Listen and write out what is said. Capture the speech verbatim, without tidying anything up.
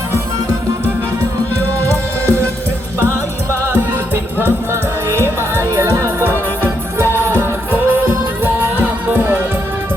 ยกมือขึ้น bye bye เป็นความหมาย bye ลาก่อนลาก่อนลาก่อน